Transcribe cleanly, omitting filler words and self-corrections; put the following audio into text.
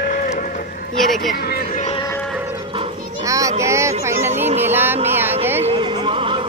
ये देखिए आ गए फाइनली मेला में आ गए।